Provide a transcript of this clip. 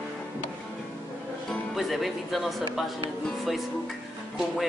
Pois é, bem-vindos à nossa página do Facebook, como é.